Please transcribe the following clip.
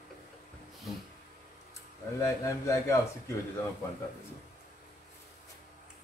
I like lime like I have security up on top of this.